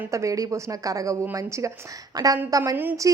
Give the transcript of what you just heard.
ఎంత వేడి పోసినా కరగవు మంచిగా, అంటే అంత మంచి.